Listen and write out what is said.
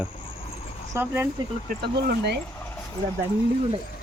So friends, ఇక్కడ పిట్టగుళ్ళు ఉన్నాయి, ఇలా దండిగా ఉన్నాయి.